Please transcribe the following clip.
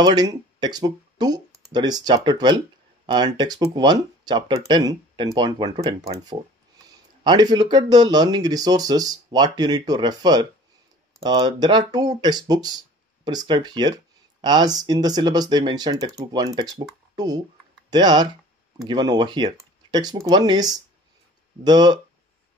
Covered in textbook 2, that is chapter 12, and textbook 1, chapter 10, 10.1 to 10.4. And if you look at the learning resources, what you need to refer, there are two textbooks prescribed here. As in the syllabus they mentioned textbook 1, textbook 2, they are given over here. Textbook 1 is the